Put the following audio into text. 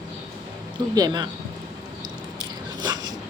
ลูกใหญ่มาก